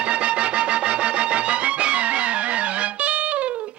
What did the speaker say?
(no speech)